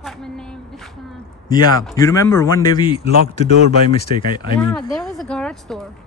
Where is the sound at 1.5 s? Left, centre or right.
Centre.